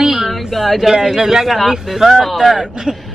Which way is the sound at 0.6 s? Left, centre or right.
Centre.